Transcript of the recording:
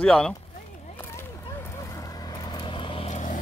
No?